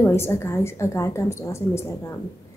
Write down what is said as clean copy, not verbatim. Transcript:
Anyways, a guy comes to us and is like,